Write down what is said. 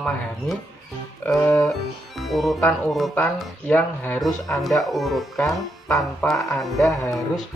Memahami urutan-urutan yang harus Anda urutkan tanpa Anda harus.